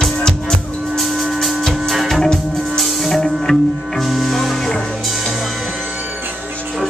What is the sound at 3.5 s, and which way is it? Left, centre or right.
Music, left.